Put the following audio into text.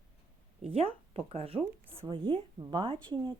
Я покажу своє бачення.